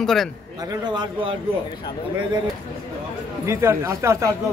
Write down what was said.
করেন। আসবো আসবো, আমরা আস্তে আস্তে আসবো।